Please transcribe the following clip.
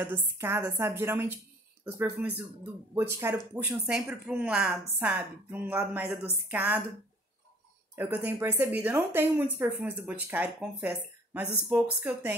Adocicada, sabe? Geralmente os perfumes do Boticário puxam sempre para um lado, sabe? Para um lado mais adocicado. É o que eu tenho percebido. Eu não tenho muitos perfumes do Boticário, confesso. Mas os poucos que eu tenho,